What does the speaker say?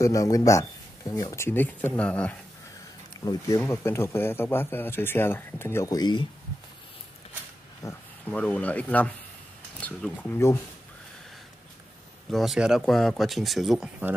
Sơn là nguyên bản, thương hiệu Trinx rất là nổi tiếng và quen thuộc với các bác chơi xe rồi, thương hiệu của Ý. Model là X5, sử dụng khung nhôm. Do xe đã qua quá trình sử dụng và.